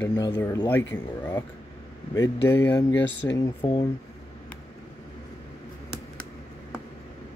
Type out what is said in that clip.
Another Lycanroc. Midday, I'm guessing, form.